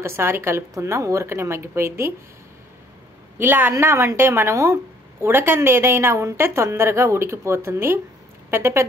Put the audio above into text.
ఒకసారి కలుపుకుందాం, ఊరకనే మగ్గిపోయిద్ది. ఇలా అన్నామంటే మనము ఉడకంది ఏదైనా ఉంటే తొందరగా ఉడికిపోతుంది. పెద్ద పెద్ద.